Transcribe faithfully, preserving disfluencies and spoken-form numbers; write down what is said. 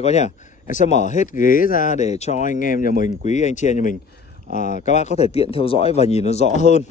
Có nhỉ? Em sẽ mở hết ghế ra để cho anh em nhà mình, quý anh chị em nhà mình, à, các bác có thể tiện theo dõi và nhìn nó rõ hơn.